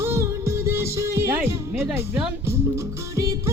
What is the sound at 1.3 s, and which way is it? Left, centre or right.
Speech, right.